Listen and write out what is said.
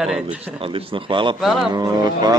Odlično, odlično, hvala puno. Hvala.